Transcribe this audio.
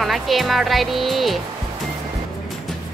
นะเกมอะไรดี